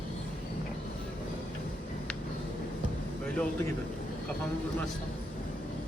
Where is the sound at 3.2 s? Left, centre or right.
Centre.